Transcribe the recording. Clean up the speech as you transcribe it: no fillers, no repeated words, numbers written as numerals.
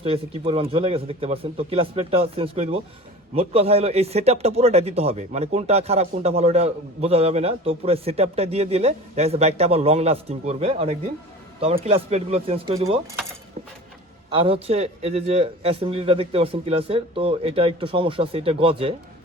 হয়ে গেছে, কি পরিমাণ জ্বলে গেছে দেখতে পাচ্ছেন। তো ক্লাচ প্লেটটা চেঞ্জ করে দেবো। মোট কথা হলো এই সেট আপটা পুরোটা দিতে হবে, মানে কোনটা খারাপ কোনটা ভালো এটা বোঝা যাবে না। তো পুরো সেট আপটা দিয়ে দিলে দেখা যাচ্ছে বাইকটা আবার লং লাস্টিং করবে অনেকদিন। তো আমরা ক্লাচ প্লেটগুলো চেঞ্জ করে দেবো। আর হচ্ছে এই যে অ্যাসেম্বলিটা দেখতে পাচ্ছেন ক্লাসের, তো এটা একটু সমস্যা আছে, এটা গজে।